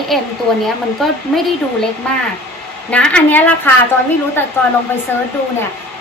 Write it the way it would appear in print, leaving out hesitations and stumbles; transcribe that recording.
M ตัวเนี้ยมันก็ไม่ได้ดูเล็กมากนะ อันเนี้ยราคาจอยไม่รู้แต่จอยลองไป search ดูเนี่ย